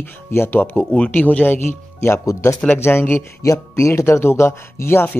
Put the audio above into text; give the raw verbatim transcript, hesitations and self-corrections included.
या तो आपको उल्टी हो जाएगी, या आपको दस्त लग जाएंगे, या पेट दर्द होगा, या फिर।